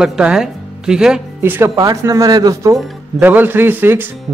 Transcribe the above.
लगता है, ठीक है। इसका पार्ट्स नंबर है दोस्तों 336।